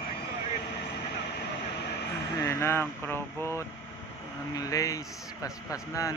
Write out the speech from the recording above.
Ayan na ang krobot, ang lace, paspas na.